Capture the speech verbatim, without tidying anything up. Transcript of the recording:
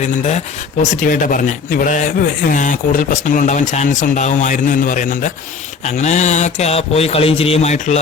പറയുന്നുണ്ട്, പോസിറ്റീവായിട്ടാണ് പറഞ്ഞത്. ഇവിടെ ഏഹ്, കൂടുതൽ പ്രശ്നങ്ങൾ ഉണ്ടാവാൻ ചാൻസ് ഉണ്ടാകുമായിരുന്നു എന്ന് പറയുന്നുണ്ട്. അങ്ങനെയൊക്കെ ആ പോയി കളിയും ചിരിയുമായിട്ടുള്ള.